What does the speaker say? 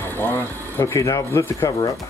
Water. Okay, now lift the cover up.